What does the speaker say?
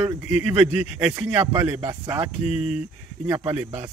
Il veut dire, est-ce qu'il n'y a pas les Bassa qui... Il n'y a pas les Bassa?